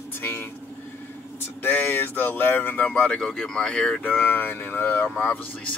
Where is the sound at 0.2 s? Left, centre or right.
Left.